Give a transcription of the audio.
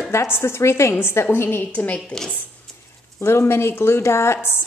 That's the three things that we need to make these. Little mini glue dots.